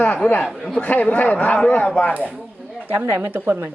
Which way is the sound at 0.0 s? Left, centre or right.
Left.